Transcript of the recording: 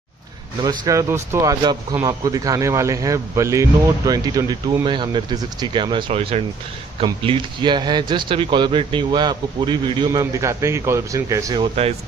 नमस्कार दोस्तों, आज हम आपको दिखाने वाले हैं बलेनो 2022 में हमने 360 camera installation complete किया है। जस्ट अभी कोलैबोरेट नहीं हुआ है, आपको पूरी वीडियो में हम दिखाते हैं कि कोलैबोरेशन कैसे होता है। इस।